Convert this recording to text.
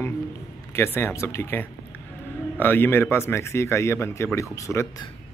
कैसे हैं आप सब? ठीक हैं। ये मेरे पास मैक्सी एक आई है बनके, बड़ी खूबसूरत।